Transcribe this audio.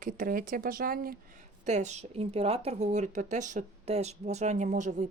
І третє бажання. Теж імператор говорить про те, що теж бажання може.